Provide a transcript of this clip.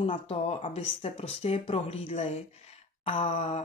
Na to, abyste prostě je prohlídli a